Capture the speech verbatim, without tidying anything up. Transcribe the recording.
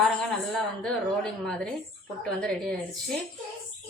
பாருங்கள், நல்லா வந்து ரோலிங் மாதிரி புட்டு வந்து ரெடி ஆயிடுச்சு.